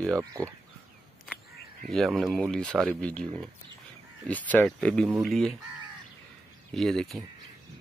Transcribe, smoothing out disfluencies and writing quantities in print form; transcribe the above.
ये आपको, ये हमने मूली सारी बीजी हुई है। इस साइड पे भी मूली है, ये देखें।